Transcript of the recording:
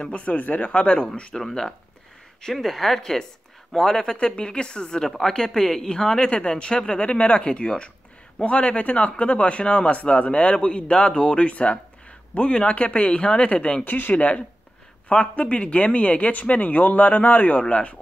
Bu sözleri haber olmuş durumda. Şimdi herkes muhalefete bilgi sızdırıp AKP'ye ihanet eden çevreleri merak ediyor. Muhalefetin aklını başına alması lazım eğer bu iddia doğruysa. Bugün AKP'ye ihanet eden kişiler farklı bir gemiye geçmenin yollarını arıyorlar.